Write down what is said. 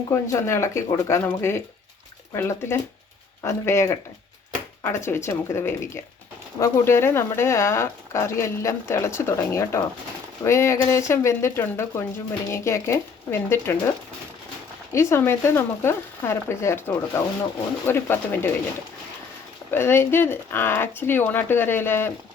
കൊഞ്ചൊന്ന് ഇളക്കി കൊടുക്കാം. നമുക്ക് വെള്ളത്തിൽ അത് വേകട്ടെ. അടച്ച് വെച്ച് നമുക്കിത് വേവിക്കാം. അപ്പോൾ കൂട്ടുകാരെ, നമ്മുടെ ആ കറിയെല്ലാം തിളച്ച് തുടങ്ങി കേട്ടോ. അപ്പോൾ ഏകദേശം വെന്തിട്ടുണ്ട്. കൊഞ്ചും മുരിങ്ങയ്ക്കൊക്കെ വെന്തിട്ടുണ്ട്. ഈ സമയത്ത് നമുക്ക് അരപ്പ് ചേർത്ത് കൊടുക്കാം. ഒരു 10 മിനിറ്റ് കഴിഞ്ഞിട്ട്. അപ്പോൾ ഇത് ആക്ച്വലി ഓണാട്ടുകരയിലെ